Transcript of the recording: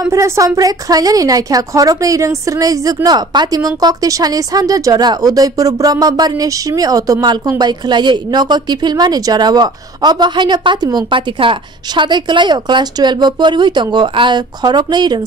Somphre somphre khlainani naikha khoroknwi rwngsrwngnaijwkno patimung koktisani sanja jora Udaipur Brahmabarini simi auto malkhung bai khlaiwi nogo kiphilmani jorao obo haino patimung patikha. Satai kwlaio class 12 o poriwi tongo a khoroknwi.